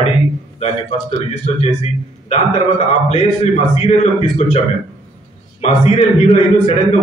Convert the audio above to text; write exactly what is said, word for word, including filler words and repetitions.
దాన్ని first register చేసి, దాని తర్వాత ఆ ప్లేయర్స్ ని మా సీరియల్లోకి తీసుకొచ్చాం మేము. మా serial heroine sudden గా.